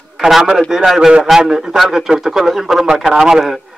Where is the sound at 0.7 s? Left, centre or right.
Centre.